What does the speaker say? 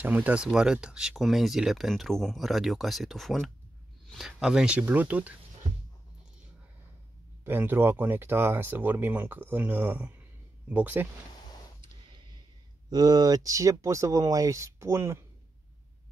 Am uitat să vă arăt și comenzile pentru radiocasetofon. Avem și Bluetooth pentru a conecta, să vorbim în boxe. Ce pot să vă mai spun?